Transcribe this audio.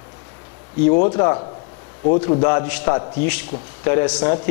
E outro dado estatístico interessante.